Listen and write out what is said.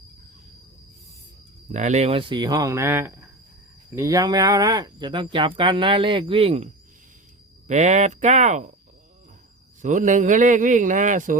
ได้เลขมาสี่ห้องนะ นี่ยังไม่เอานะ จะต้องจับกันนะเลขวิ่ง 8 9 0 1คือเลขวิ่งนะ